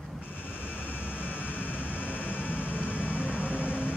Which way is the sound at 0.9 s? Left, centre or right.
Left.